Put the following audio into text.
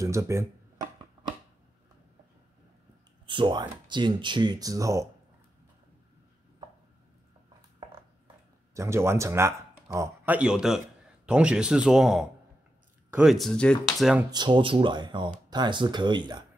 这边转进去之后，这样就完成了哦。那有的同学是说哦，可以直接这样抽出来哦，它也是可以的。